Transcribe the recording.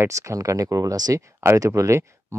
Rights khan karne kuribole ase. Aru etu para.